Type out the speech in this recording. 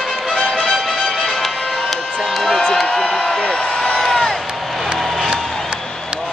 Like 10 minutes in between each pitch.